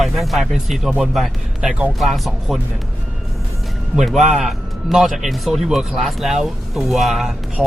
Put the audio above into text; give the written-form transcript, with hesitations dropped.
แม่งไปเป็น 4 ตัวบนไป แต่กองกลาง 2 คนเนี่ย เหมือนว่านอกจากเอนโซที่ world class แล้วตัวพอ